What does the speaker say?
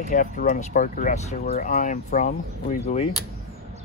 Have to run a spark arrestor where I'm from legally.